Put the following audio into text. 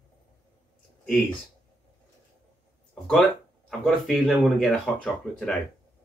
Is I've got a feeling I'm going to get a hot chocolate today.